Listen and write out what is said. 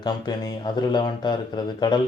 Company, அது ரிலவெண்ட்டாக இருக்கிறது, கடல்.